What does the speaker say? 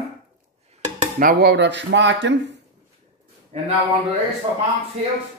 Nu woa wie daut schmakjen. Un nu, wan doa irjent waut mank fält,